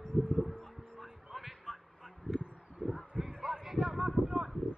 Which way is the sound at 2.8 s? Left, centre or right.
Left.